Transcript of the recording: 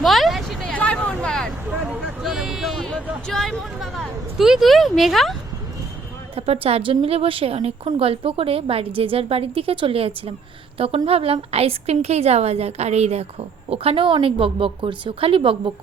বল। জয় মোহনবাগান, জয় মোহনবাগান। তুই তুই মেঘা। তারপর চারজন মিলে বসে অনেকক্ষণ গল্প করে বাড়ি যে যার বাড়ির দিকে চলে যাচ্ছিলাম। তখন ভাবলাম আইসক্রিম খেয়েই যাওয়া যাক। আর এই দেখো, ওখানেও অনেক বকবক করছে, ও খালি বকবক।